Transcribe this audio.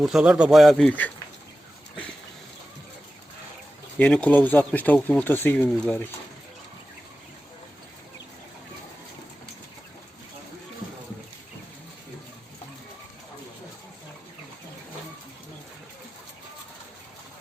Yumurtalar da bayağı büyük. Yeni kılavuz atmış tavuk yumurtası gibi mübarek.